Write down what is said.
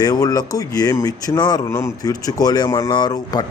దేవుళ్లకు ఏమిచ్చినా రుణం తీర్చుకోలేమన్నారు.